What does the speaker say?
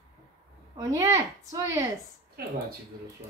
O nie, co jest? Trawa ci wyrosła.